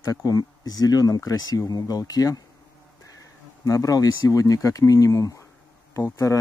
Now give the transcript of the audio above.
В таком зеленом красивом уголке. Набрал я сегодня как минимум 1,5